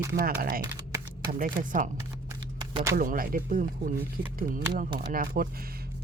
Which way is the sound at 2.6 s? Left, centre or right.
Centre.